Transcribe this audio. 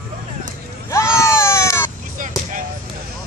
Yeah!